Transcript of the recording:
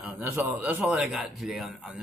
That's all that I got today on.